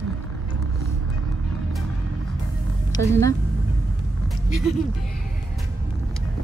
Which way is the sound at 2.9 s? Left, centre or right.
Centre.